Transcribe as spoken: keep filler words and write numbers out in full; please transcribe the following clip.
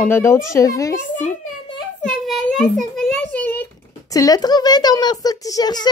On a d'autres cheveux ici. Maman, ça va là, ça va là, je l'ai. Tu l'as trouvé, ton morceau que tu cherchais?